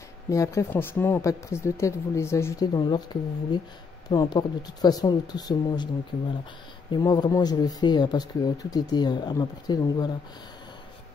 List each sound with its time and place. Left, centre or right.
0.3 s speech: centre
6.9 s speech: centre